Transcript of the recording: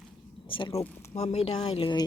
สรุปว่าไม่ได้เลย